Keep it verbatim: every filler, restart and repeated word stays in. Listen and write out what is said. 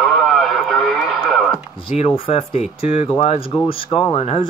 Roger, three eighty-seven. zero fifty to Glasgow, Scotland. How's